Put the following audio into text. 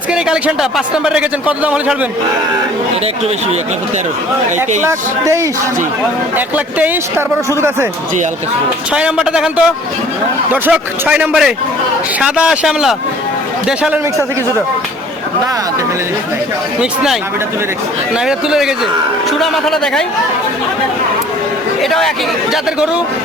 আজকের এই কালেকশনটা 5 নাম্বার রেখেছেন, কত দাম হলে ছাড়বেন? এটা একটু বেশি, 1,13,000। 1,23,000। জি। 1,23,000, তারপরে সুযোগ আছে? জি, হালকা সুযোগ আছে। 6 নাম্বারটা দেখান তো দর্শক। 6 নম্বরে সাদা শ্যামলা, দেশালের মিক্স আছে কিছুটা। না, দেখালে মিক্স নাই। না, এটা তুলে রেখেছে। চূড়া মাথাটা দেখাই, এটাও একই জাতের গরু।